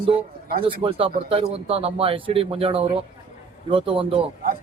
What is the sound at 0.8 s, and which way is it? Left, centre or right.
Speech, right.